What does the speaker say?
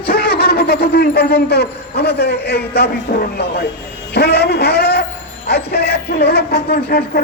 ছিন্ন করবো ততদিন পর্যন্ত আমাদের এই দাবি পূরণ না হয়। সংগ্রামী ভাইরা, আজকে একটি মানববন্ধন শেষ করে।